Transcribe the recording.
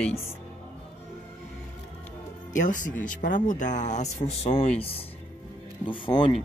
E é o seguinte, para mudar as funções do fone,